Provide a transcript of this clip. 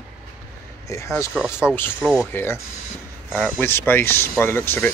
It has got a false floor here, with space by the looks of it.